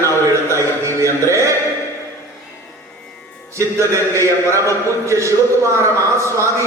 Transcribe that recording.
ನಾವು ಹೇಳ್ತಾ ಇದ್ದೀವಿ ಅಂದ್ರೆ, ಸಿದ್ಧಗಂಗೆಯ ಪರಮ ಪೂಜ್ಯ ಶಿವಕುಮಾರ ಮಹಾಸ್ವಾಮಿ.